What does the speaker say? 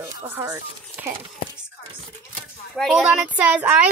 A heart. Okay. Hold on, it says, I